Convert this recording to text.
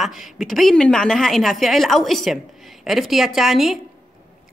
بتبين من معناها إنها فعل أو اسم. عرفتي يا تاني؟